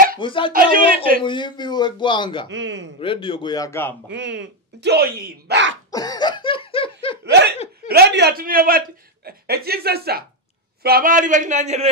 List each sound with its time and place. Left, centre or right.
0.2 s a man's voice: centre
0.5 s speech: right
1.2 s a man's voice: centre
2.5 s speech: right
3.0 s a man's voice: left
4.1 s speech: right
5.9 s laughter: centre
7.2 s laughter: right
7.5 s chuckle: left
7.9 s speech: right